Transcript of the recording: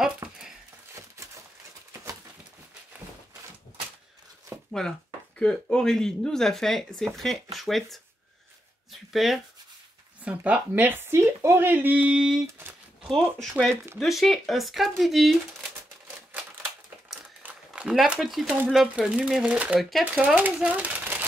Hop. Voilà, que Aurélie nous a fait. C'est très chouette. Super sympa. Merci Aurélie. Trop chouette. De chez Scrap Didi. La petite enveloppe numéro 14.